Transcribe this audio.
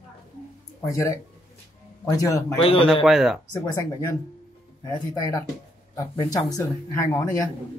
Quay chưa đấy? Quay chưa? Quay rồi, quay rồi ạ. Xương quai xanh bệnh nhân. Đấy, thì tay đặt bên trong xương này, hai ngón này nhá.